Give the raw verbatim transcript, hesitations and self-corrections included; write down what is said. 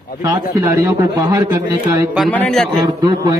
सात खिलाड़ियों को बाहर करने का एक परमानेंट जाते। और दो पॉइंट।